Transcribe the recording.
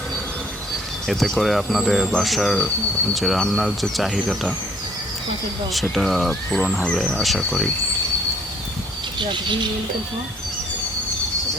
এতে করে আপনাদের বাসার যে রান্নার যে চাহিদাটা সেটা পূরণ হবে আশা করি।